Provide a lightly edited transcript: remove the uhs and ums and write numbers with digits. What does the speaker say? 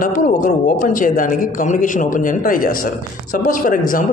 అప్పుడు ఒకరు ఓపెన్ చేయడానికి కమ్యూనికేషన్ ఓపెన్ చేయడానికి ట్రై చేస్తారు. Suppose for example.